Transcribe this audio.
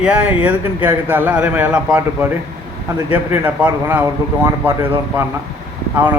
ஏன் எதுக்குன்னு கேட்க தேவையில்ல. அதே மாதிரி எல்லாம் பாட்டு பாடி அந்த ஜெப்ரி என்ன பாட்டு சொன்னால் ஒரு துக்கமான பாட்டு ஏதோ ஒன்று பாடினான். அவனை.